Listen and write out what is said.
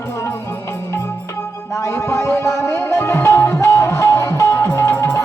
नाही पाहिला मी.